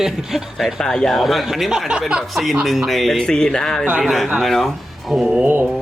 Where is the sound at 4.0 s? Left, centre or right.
Centre.